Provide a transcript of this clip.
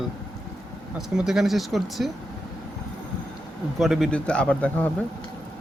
আজকের মতো এখানে শেষ করছি, পরে ভিডিওতে আবার দেখা হবে।